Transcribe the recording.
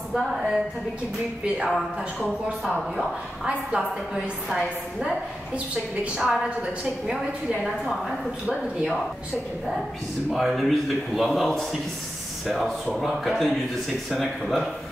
Da tabii ki büyük bir avantaj, konfor sağlıyor. Ice Plus teknolojisi sayesinde hiçbir şekilde kişi ağrı acı da çekmiyor ve tüylerinden tamamen kurtulabiliyor. Bu şekilde. Bizim ailemiz de kullandı. 6-8 seans sonra hakikaten %80'e kadar.